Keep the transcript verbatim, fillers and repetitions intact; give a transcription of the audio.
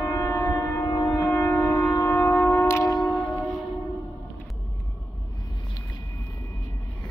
(no speech)